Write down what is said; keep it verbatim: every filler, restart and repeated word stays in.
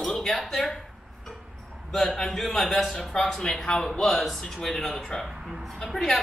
A little gap there, but I'm doing my best to approximate how it was situated on the truck. I'm pretty happy.